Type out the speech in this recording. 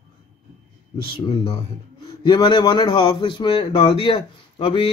बिस्मिल्लाह। ये मैंने 1.5 इसमें डाल दिया है। अभी।